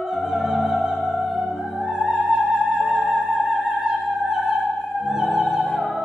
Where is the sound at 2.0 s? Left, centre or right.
Centre.